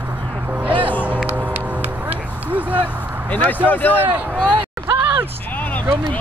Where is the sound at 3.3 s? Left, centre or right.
Left.